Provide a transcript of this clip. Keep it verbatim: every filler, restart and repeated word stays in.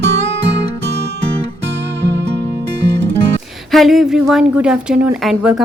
Hello everyone, good afternoon and welcome.